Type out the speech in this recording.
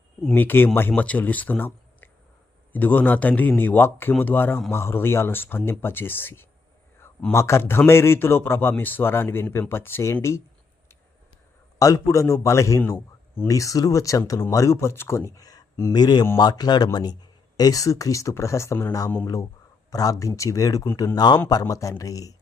మీకే మహిమ చెల్లిస్తున్నాం. ఇదిగో నా తండ్రి, నీ వాక్యము ద్వారా మా హృదయాలను స్పందింపచేసి మాకర్థమయ్యే రీతిలో ప్రభా మీ స్వరాన్ని వినిపింపచేయండి. అల్పుడను బలహీను నీ సులువ చెంతను మరుగుపరుచుకొని మీరే మాట్లాడమని యేసుక్రీస్తు ప్రశస్తమైన నామంలో ప్రార్థించి వేడుకుంటున్నాం పరమ తండ్రి.